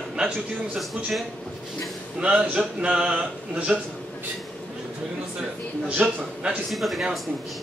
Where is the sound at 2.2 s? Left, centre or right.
Centre.